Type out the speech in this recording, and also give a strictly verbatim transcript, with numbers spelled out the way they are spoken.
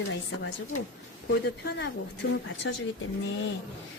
있어가지고 볼도 편하고 등을 받쳐주기 때문에.